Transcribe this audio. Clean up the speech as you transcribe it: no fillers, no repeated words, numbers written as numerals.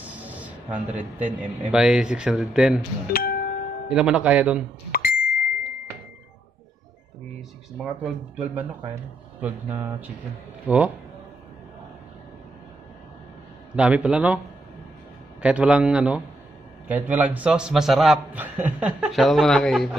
610 mm. By 610. Ilang manok kaya doon? 3, 6, mga 12 manok kaya na. 12 na chicken. Oh. Dami pala, no? Kahit walang ano. Kahit walang sauce, masarap. Shoutout mo na kay